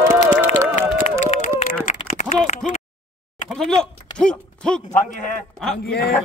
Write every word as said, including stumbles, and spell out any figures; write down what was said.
가서 금 감사합니다. 충성. 장기해. 장기해.